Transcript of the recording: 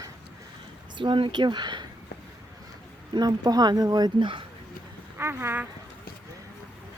Слоників нам погано видно. Ага.